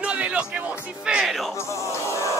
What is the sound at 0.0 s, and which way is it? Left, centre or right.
Music, centre.